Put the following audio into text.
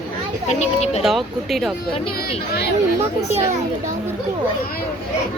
பன்னிக்குட்டி. Talk, குட்டி talk. பன்னிக்குட்டி. அம்மா குட்டியா டாக் இருக்கும்.